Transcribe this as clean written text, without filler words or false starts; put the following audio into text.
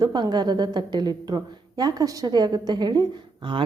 ಬಂಗಾರದ ತಟ್ಟೆಲಿಟ್ಟರು. ಯಾಕೆ ಆಶ್ಚರ್ಯ ಆಗುತ್ತೆ ಹೇಳಿ?